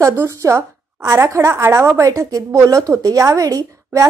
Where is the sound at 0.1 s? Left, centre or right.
Right.